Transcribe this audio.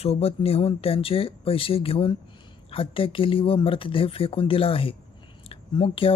सोबत नेऊन त्यांचे पैसे घेऊन हत्या केली व मृतदेह फेकून दिला आहे. मुख्य.